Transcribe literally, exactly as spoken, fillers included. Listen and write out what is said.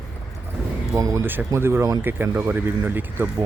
বঙ্গবন্ধু শেখ মুজিবুর রহমানকে কেন্দ্র করে বিভিন্ন লিখিত।